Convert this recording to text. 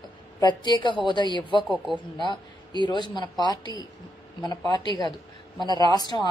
ప్రత్యేక హోదా ఇవ్వకోకుండా ఈరోజు మన పార్టీ కాదు, మన రాష్ట్రం.